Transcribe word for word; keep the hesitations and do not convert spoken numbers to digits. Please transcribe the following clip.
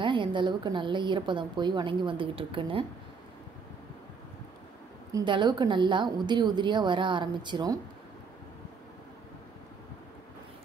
எந்த அளவுக்கு நல்ல ஈரப்பதம் போய் வணங்கி வந்துக்கிட்டு இருக்குன்னு. இந்த அளவுக்கு நல்லா உதிரி உதிரியாக வர ஆரம்பிச்சிரும்.